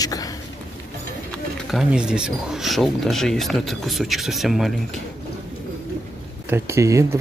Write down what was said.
Ткани здесь, ох, шелк даже есть, но это кусочек совсем маленький. Такие.